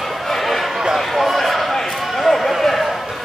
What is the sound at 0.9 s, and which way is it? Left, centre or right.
Basketball bounce, centre.